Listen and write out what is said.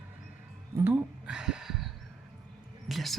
Ну, для